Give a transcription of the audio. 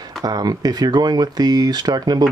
If you're going with the stock Nymble